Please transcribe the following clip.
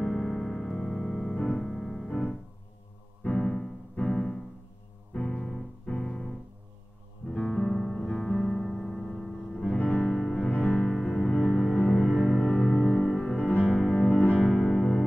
(no speech)